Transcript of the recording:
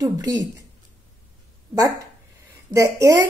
To breathe. But the air